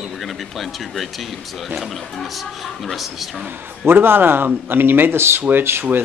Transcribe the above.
We're going to be playing two great teams coming up in the rest of this tournament. What about, I mean, you made the switch with